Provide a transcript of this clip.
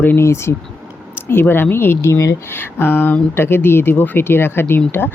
নিয়েছি। এবার আমি এই ডিমের টাকে দিয়ে দিব, ফেটিয়ে রাখা ডিমটা।